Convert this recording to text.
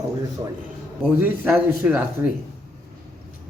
काँग्रेसवाले. मोदी त्या दिवशी रात्री.